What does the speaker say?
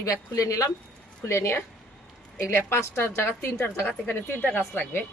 Bag খুলে নিলাম, খুলে নিয়ে এগুলো 5টার জায়গা 3টার জায়গা, এখানে 3টা গাছ লাগবে।